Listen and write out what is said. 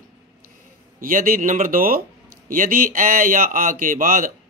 यदि नंबर 2, यदि ए या आ के बाद।